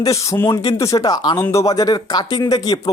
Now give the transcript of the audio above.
সুমন কিন্তু সেটা আনন্দবাজারের কাটিং দেখিয়ে।